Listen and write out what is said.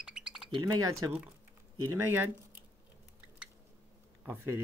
Elime gel çabuk. Elime gel. Aferin.